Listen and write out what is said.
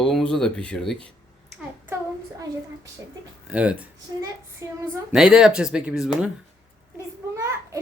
Tavuğumuzu da pişirdik. Evet, tavuğumuzu önceden pişirdik. Evet. Şimdi suyumuzu Neyde yapacağız peki biz bunu? Biz buna.